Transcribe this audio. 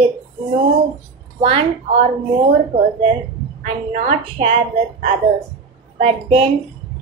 With no one or more person and not share with others. But then.